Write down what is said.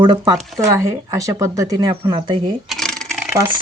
थोडं पातळ आहे. अशा पद्धतीने आपण आता हे 5